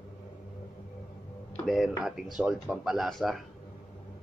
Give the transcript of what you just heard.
Then ating salt pampalasa.